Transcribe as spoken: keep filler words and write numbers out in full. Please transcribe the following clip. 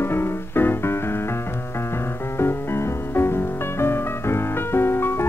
(no speech)